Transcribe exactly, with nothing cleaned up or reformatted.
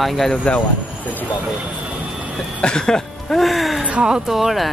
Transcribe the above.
他应该都是在玩神奇宝贝。超多人。